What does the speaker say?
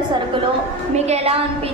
సరుకులు మీకు ఎలా అనిపించింది?